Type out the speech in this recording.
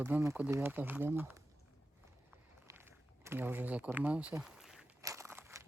Годиннику 9 година. Я вже закормився.